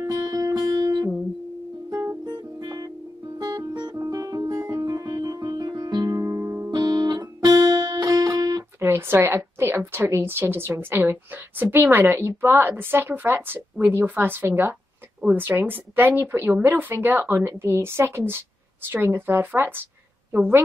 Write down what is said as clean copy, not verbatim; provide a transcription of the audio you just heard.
Anyway, sorry, I think I totally need to change the strings. Anyway, so B minor, you bar the second fret with your first finger, all the strings, then you put your middle finger on the second string, third fret, your ring